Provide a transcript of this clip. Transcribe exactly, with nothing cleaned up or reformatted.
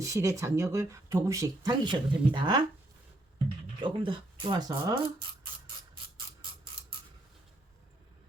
실의 장력을 조금씩 당기셔도 됩니다. 조금 더 쪼아서.